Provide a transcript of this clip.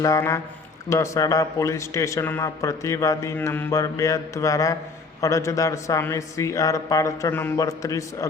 જિલ્લાના દસાડા પોલીસ સ્ટેશનમાં પ્રતિવાદી નંબર 2 દ્વારા અરજદાર સામે CR part number 30.